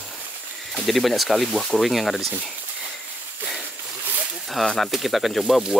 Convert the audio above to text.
Jadi banyak sekali buah kruing yang ada di sini. Nanti kita akan coba buah.